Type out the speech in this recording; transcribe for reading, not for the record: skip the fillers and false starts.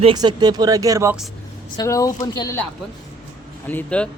देख सकते, पुरा गिअर बॉक्स सगळं ओपन केलेलं आहे आपण आणि इथं.